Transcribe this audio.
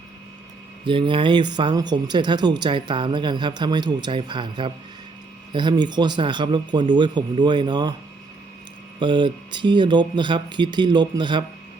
ยังไงฟังผมเสร็จถ้าถูกใจตามแล้วกันครับ ถ้าไม่ถูกใจผ่านครับ และถ้ามีโฆษณาครับรบกวนดูให้ผมด้วยเนาะ เปิดที่ลบนะครับ คลิกที่ลบนะครับ